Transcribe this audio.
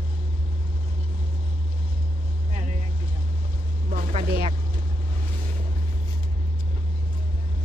แม่เลยยังกิน บองปลาแดก